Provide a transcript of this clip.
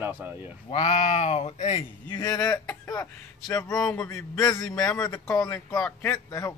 Outside, yeah. Wow. Hey, you hear that? Chef Rome gonna be busy, man. I'm going to call in Clark Kent to help.